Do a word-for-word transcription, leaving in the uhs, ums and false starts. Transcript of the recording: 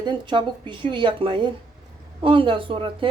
Çabuk pişiyor, yakmayın. Ondan sonra.